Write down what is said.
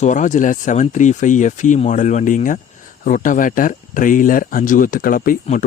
ஸ்வராஜில் 735 FE model வண்டிங்க. Rotavator, trailer, 5 கொத்து கலப்பை மற்றும்.